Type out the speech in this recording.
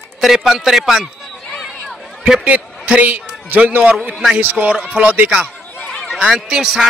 53 53 53 Jhunjhunu और उतना ही score Phalodi का। अंतिम 60।